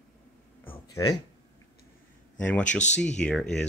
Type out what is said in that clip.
Okay. And what you'll see here is